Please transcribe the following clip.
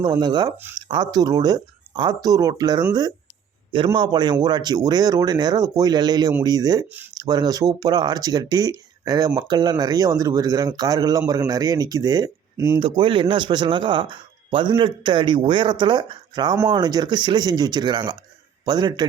வந்தாங்க ஆத்தூர் ரோடு, ஆத்தூர் ரோட்டிலேருந்து எருமாபாளையம் ஊராட்சி ஒரே ரோடு நேராக அந்த கோயில் எல்லையிலே முடியுது. பாருங்கள், சூப்பராக ஆர்ச்சி கட்டி நிறையா மக்கள்லாம் நிறைய வந்துட்டு போயிருக்கிறாங்க. கார்கள்லாம் பாருங்கள் நிறைய நிற்கிது. இந்த கோயில் என்ன ஸ்பெஷல்னாக்கா 18 அடி உயரத்தில் ராமானுஜருக்கு சிலை செஞ்சு வச்சுருக்கிறாங்க. 18.